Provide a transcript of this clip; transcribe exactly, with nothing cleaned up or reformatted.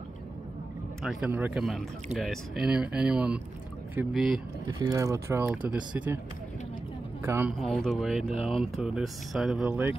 I can recommend, guys. Any anyone, if you be if you ever travel to this city, come all the way down to this side of the lake.